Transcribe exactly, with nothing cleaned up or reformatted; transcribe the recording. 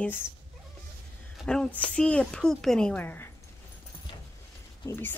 I don't see a poop anywhere. Maybe